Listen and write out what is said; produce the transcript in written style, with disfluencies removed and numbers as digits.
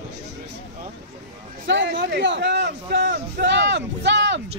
Sam, Matija! Sam, sam, sam, sam!